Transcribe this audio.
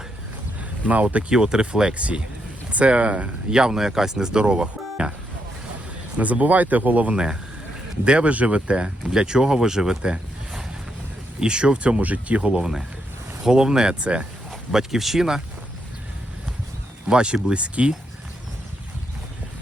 на отакі от рефлексії. Це явно якась нездорова хуйня. Не забувайте головне, де ви живете, для чого ви живете і що в цьому житті головне. Головне — це батьківщина, ваші близькі.